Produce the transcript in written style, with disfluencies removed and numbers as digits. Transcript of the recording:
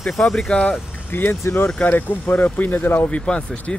Este fabrica clienților care cumpără pâine de la Ovipan, să știți.